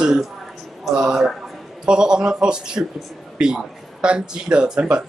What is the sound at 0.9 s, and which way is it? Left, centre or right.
Speech, centre.